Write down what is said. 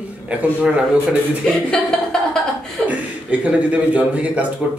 এখন ধরেন আমি ওখানে যদি, এখানে যদি আমি জন ভাইকে কাস্ট করতে।